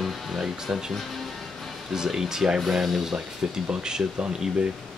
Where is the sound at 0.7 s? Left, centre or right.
Centre.